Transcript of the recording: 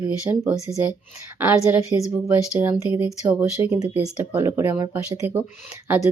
Notification পৌঁছে যায়। আর যারা ফেসবুক বা ইনস্টাগ্রাম থেকে দেখছো, অবশ্যই কিন্তু পেজটা ফলো করে আমার পাশে থেকো। আর যদি